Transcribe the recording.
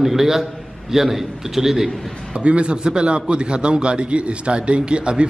निकलेगा या नहीं। तो चलिए देखते हैं। अभी मैं सबसे पहले आपको दिखाता हूँ गाड़ी की स्टार्टिंग की। अभी।